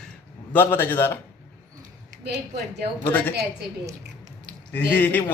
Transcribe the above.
દોત બતાવજો તારા. બે પણ જવું. બતાવજે. છે બે.